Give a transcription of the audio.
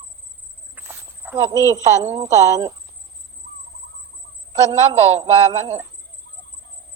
งวดนี้ฝันกัน เพิ่นมาบอกว่ามัน